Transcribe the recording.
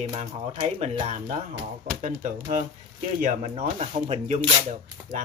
Mà họ thấy mình làm đó họ còn tin tưởng hơn, chứ giờ mình nói mà không hình dung ra được. Làm.